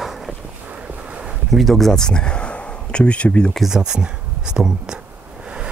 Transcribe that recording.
Widok zacny. Oczywiście widok jest zacny stąd.